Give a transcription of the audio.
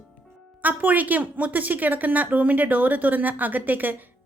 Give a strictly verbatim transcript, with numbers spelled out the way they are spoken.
അപ്പോഴേക്കും മുത്തശ്ശി കിടക്കുന്ന റൂമിന്റെ ഡോറ് തുറന്ന് അകത്തേക്ക്.